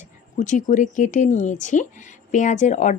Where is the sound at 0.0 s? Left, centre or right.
Left.